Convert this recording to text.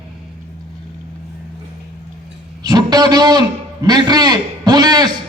सुट्ट्या देऊन military, police.